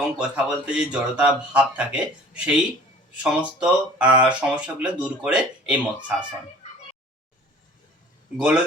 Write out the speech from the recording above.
কথা বলতে যে জড়তা ভাব থাকে সেই সমস্ত সমস্যাগুলো দূর করে এই মৎস্যাসন।